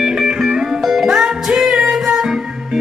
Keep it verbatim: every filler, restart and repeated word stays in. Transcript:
By tear that.